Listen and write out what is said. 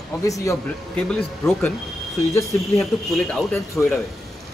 Obviously your cable is broken, so you just simply have to pull it out and throw it away.